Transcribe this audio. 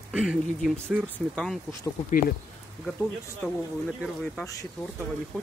Едим сыр, сметанку, что купили. Готовить в столовую на первый этаж четвертого не хочется.